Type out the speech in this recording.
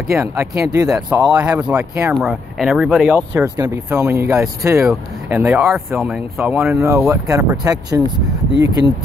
Again, I can't do that. So all I have is my camera, and everybody else here is going to be filming you guys too, and they are filming. So I want to know what kind of protections that you can